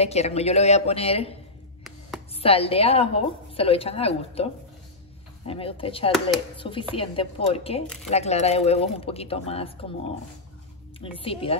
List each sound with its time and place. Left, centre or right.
0.0 s a woman's voice: centre
2.4 s a woman's voice: centre
5.5 s a woman's voice: centre
7.8 s speech: centre
8.1 s a woman's voice: centre
11.1 s a woman's voice: centre